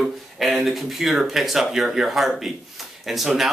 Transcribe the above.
And the computer picks up your heartbeat. And so now